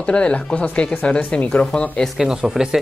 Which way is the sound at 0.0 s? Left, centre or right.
Left.